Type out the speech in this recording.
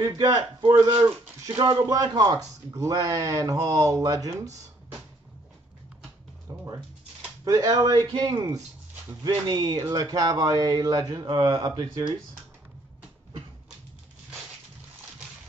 We've got for the Chicago Blackhawks, Glenn Hall Legends. Don't worry. For the LA Kings, Vinny Lecavalier Legend Update Series.